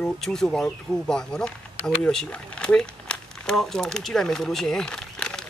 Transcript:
ချူးဆိုပါတော့တခုပါတယ်ပေါ့နော်။ဒါမျိုးလေးတော့ရှိပါတယ်။ Okay အဲ့တော့ကျွန်တော်အခုကြည့်လိုက်မယ်ဆိုလို့ရှိရင်။